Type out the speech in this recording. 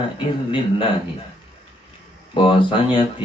Lillahi, bahwasanya.